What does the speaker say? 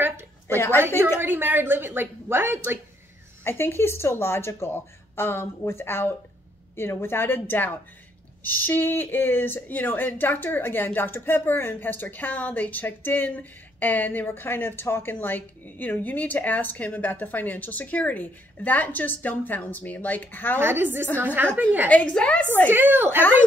After, like, what? You're already married, living, like, what? Like, I think he's still logical, without a doubt. She is, you know, and Dr. Pepper and Pastor Cal, they checked in and they were kind of talking like, you know, you need to ask him about the financial security. That just dumbfounds me. Like, how does this not happen yet? Exactly. Still, every